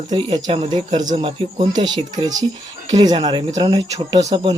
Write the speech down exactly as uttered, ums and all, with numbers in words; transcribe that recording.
तर याच्यामध्ये कर्जमाफी कोणत्या शेतकऱ्याची केली जाणार आहे? मित्रांनो, हे छोटंसं पण.